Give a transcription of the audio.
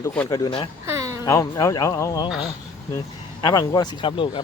ทุกคนคอยดูนะ เอา เอา เอา เอา เอา เอา นี่อ้าปากกว้างสิครับลูก